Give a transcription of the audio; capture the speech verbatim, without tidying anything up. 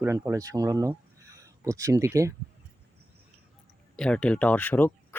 School and college সংলগ্ন পশ্চিম দিকে Airtel tower সড়ক।